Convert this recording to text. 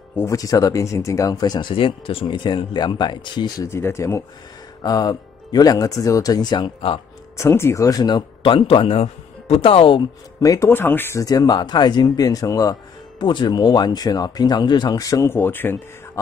无不汽车的变形金刚分享时间，这是我们1270集的节目。有两个字叫做真香啊。曾几何时呢，短短呢不到没多长时间吧，它已经变成了不止魔玩圈啊，平常日常生活圈。